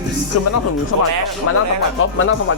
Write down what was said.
คือมันต้องถึงสะบัดมันต้องสะบัดครบมันต้องสะบัด